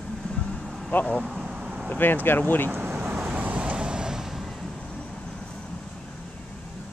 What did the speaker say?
Uh-oh. The van's got a Woody.